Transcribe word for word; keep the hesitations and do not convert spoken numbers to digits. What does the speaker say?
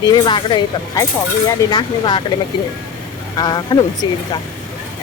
ดีไม่วาก็เลยแบบขายของเยอะแยะดีนะไม่วาก็เลยมากิน อ่าขนมจีนจ้ะ